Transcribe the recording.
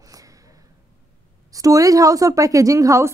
Storage house और packaging house.